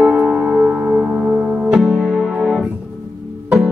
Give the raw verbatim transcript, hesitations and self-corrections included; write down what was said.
B.